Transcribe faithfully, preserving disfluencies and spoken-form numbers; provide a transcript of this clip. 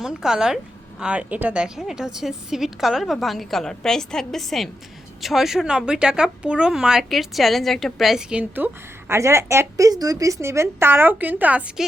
Colour. আর এটা দেখেন, এটা হচ্ছে সিভিট কালার বা ভাঙ্গি কালার। প্রাইস থাকবে সেম ছয়শো নব্বই টাকা। পুরো মার্কেট চ্যালেঞ্জ একটা প্রাইস কিন্তু। আর যারা এক পিস দুই পিস নেবেন, তারাও কিন্তু আজকে।